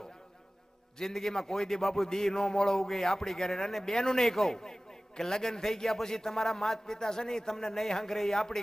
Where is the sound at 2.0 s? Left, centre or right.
Left.